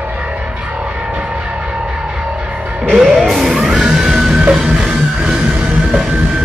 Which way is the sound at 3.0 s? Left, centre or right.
Centre.